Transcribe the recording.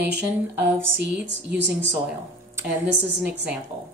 Of seeds using soil, and this is an example.